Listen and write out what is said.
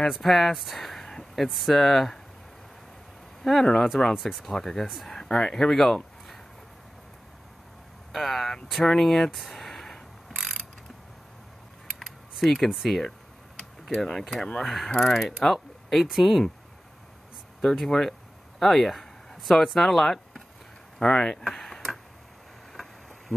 Has passed. It's, I don't know, it's around 6 o'clock, I guess. All right, here we go. I'm turning it so you can see it. Get it on camera. All right. Oh, 18. 13, 14. Oh, yeah. So it's not a lot. All right.